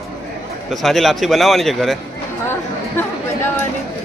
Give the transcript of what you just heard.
તો સાંજે લાપસી બનાવવાની છે ઘરે? હા, બનાવવાની.